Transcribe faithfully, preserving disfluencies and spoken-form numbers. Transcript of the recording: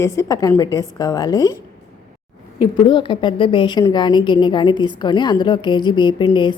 చేసి పక్కన పెట్టేసుకోవాలి. ఇప్పుడు ఒక పెద్ద బేషన్ కానీ గిన్నె కానీ తీసుకొని అందులో ఒక కేజీ బియ్యపిండి వేసి.